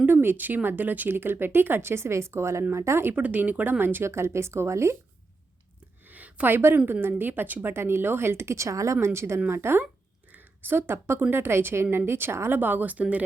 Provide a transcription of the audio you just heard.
మిర్చి మధ్యలో చీలికలు పెట్టి కట్ చేసి వేసుకోవాలన్నమాట. ఇప్పుడు దీన్ని కూడా మంచిగా కలిపేసుకోవాలి. ఫైబర్ ఉంటుందండి పచ్చి బఠానీలో, హెల్త్కి చాలా మంచిదన్నమాట. సో తప్పకుండా ట్రై చేయండి, చాలా బాగా వస్తుంది.